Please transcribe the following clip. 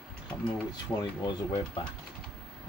Can't remember which one it was that went back.